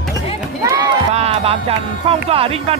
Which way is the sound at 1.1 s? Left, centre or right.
Right.